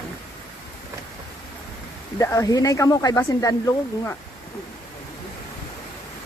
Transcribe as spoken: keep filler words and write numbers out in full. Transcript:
Da, hinay kamo kay basin danlog nga.